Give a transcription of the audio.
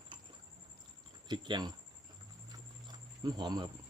พริกแกง มันหอมครับ